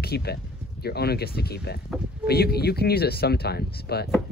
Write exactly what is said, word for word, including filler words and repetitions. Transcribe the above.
Keep it. Your owner gets to keep it. But you, you can use it sometimes, but.